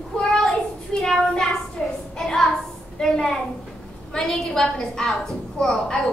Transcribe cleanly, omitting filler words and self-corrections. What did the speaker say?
The quarrel is between our masters and us, their men. My naked weapon is out. Quarrel, I will.